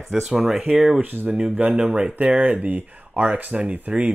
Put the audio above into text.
This one right here, which is the new Gundam right there, the RX-93.